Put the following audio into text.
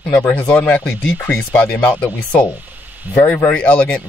Number has automatically decreased by the amount that we sold. Very, very elegant,